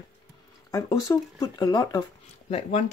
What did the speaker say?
I've also put a lot of, like 1